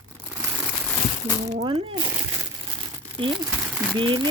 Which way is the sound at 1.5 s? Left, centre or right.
Right.